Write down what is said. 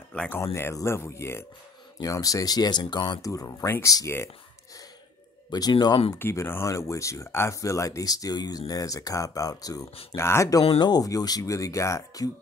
like on that level yet. You know what I'm saying? She hasn't gone through the ranks yet. But you know, I'm keeping 100 with you. I feel like they still using that as a cop-out too. Now, I don't know if Yoshi really got cute.